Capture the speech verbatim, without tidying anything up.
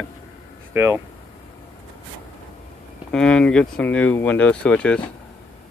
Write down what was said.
Still. And get some new window switches.